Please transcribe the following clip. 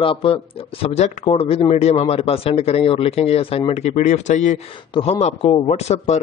आप subject code with medium हमारे पास send करेंगे और लिखेंगे असाइनमेंट की PDF चाहिए तो हम आपको व्हाट्सएप पर।